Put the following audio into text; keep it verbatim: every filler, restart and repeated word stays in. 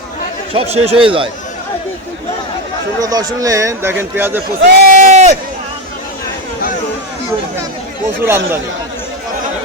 সব শেষ হয়ে যায়। সুপ্রিয় দর্শক, দেখেন পেঁয়াজের প্রচুর প্রচুর আমদানি।